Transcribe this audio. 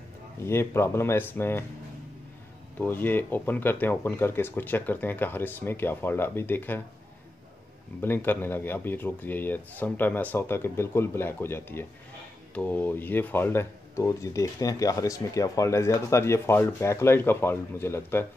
ये प्रॉब्लम है इसमें। तो ये ओपन करते हैं, ओपन करके इसको चेक करते हैं कि हर इसमें क्या फॉल्ट है। अभी देखा है ब्लिंक करने लगे, अभी रुक गई है। सम टाइम ऐसा होता है कि बिल्कुल ब्लैक हो जाती है, तो ये फॉल्ट है। तो ये देखते हैं कि आखिर इसमें क्या फॉल्ट है। ज़्यादातर ये fault backlight का फॉल्ट मुझे लगता है।